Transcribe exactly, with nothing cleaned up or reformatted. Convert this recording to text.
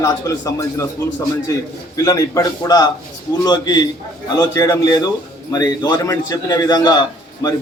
నాచుపల్లికి సంబంధించిన స్కూల్కి సంబంధించి పిల్లల్ని ఇప్పటికి కూడా స్కూల్లోకి అలో చేయడం లేదు. మరి గవర్నమెంట్ చెప్పిన విధంగా మరి.